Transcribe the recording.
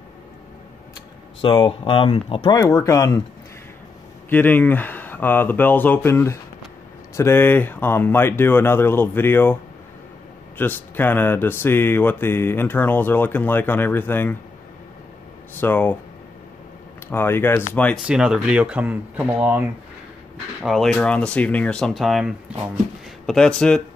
So I'll probably work on getting the bells opened today. Might do another little video just kind of to see what the internals are looking like on everything. So you guys might see another video come along later on this evening or sometime. But that's it.